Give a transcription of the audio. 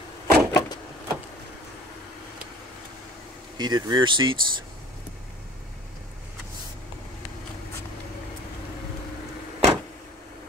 Heated rear seats.